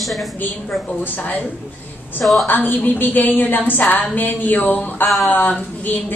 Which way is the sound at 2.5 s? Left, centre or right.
Left.